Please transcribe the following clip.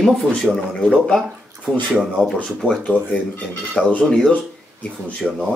Funcionó en Europa, funcionó por supuesto en Estados Unidos y funcionó.